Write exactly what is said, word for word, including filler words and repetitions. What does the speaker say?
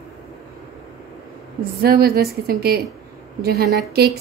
ज़बरदस्त किस्म के जो है ना केक।